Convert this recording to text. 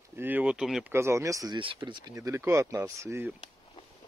И вот он мне показал место здесь, в принципе, недалеко от нас. И